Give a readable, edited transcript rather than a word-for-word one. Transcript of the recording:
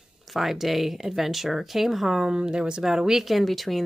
5-day adventure. Came home. There was about a week in between.